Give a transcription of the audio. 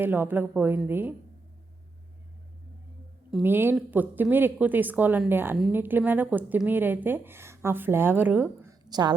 లోపలికి పోయింది. మెయిన్ కొత్తిమీర ఎక్కువ తీసుకోవాలండి. అన్నిటి మీద కొత్తిమీర అయితే ఆ ఫ్లేవరు చాలా.